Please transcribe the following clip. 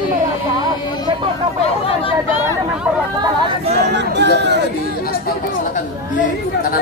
Merasa Ketua KPU dan jajarannya memperlakukan Tidak berada di aspal, Pak. Silakan di kanan.